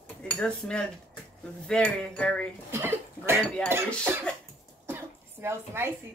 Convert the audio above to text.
It just smelled very, very graveyardish. Smells spicy.